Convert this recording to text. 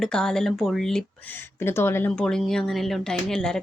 കാലെല്ലാം പൊള്ളി, പിന്നെ തോലെല്ലാം പൊളിഞ്ഞ് അങ്ങനെയെല്ലാം ഉണ്ടായിന്. എല്ലാവരും.